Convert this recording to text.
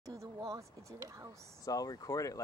Through the walls into the house. So I'll record it.